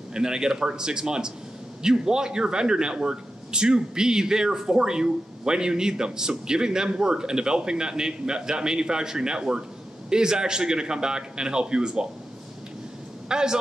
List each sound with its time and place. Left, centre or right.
0.1 s a man's voice: centre
13.3 s a man's voice: centre